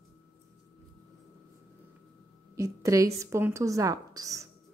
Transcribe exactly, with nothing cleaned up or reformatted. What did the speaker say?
E três pontos altos.